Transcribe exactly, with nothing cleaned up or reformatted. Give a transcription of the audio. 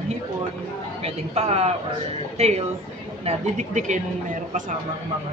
Hipon, pwedeng paa or tail, na didikdikin, meron kasamang mga